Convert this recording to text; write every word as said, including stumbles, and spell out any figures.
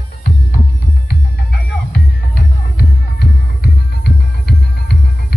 (no speech)